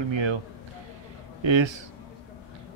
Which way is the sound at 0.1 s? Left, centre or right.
Right.